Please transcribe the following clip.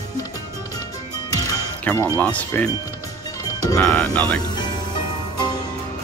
Come on, last spin. Nah, nothing.